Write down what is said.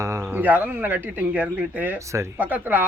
இங்கே அரண்மனை கட்டிட்டு இங்கே இருந்துக்கிட்டு சரி. பக்கத்தில்.